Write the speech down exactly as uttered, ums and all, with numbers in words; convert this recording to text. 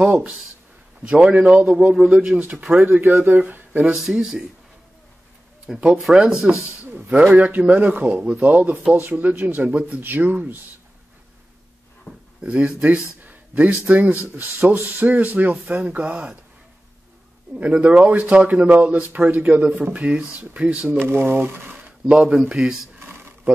Popes joining all the world religions to pray together in Assisi. And Pope Francis, very ecumenical with all the false religions and with the Jews. These, these, these things so seriously offend God. And they're always talking about, let's pray together for peace, peace in the world, love and peace.